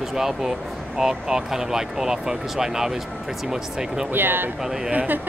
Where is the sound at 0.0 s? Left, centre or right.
Centre.